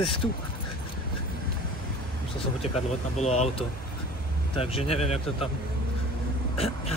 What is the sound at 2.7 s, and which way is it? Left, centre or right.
Speech, centre.